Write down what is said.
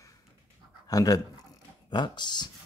100 bucks.